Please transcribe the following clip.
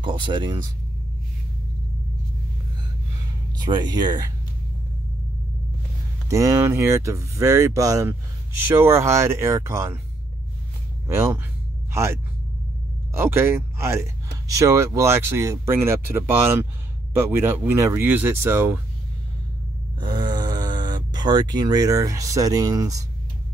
Call settings. It's right here. Down here at the very bottom, show or hide aircon. Well, hide. Okay, hide it. Show it, we'll actually bring it up to the bottom, but we never use it, so parking radar settings.